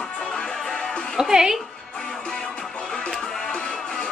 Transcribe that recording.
Okay.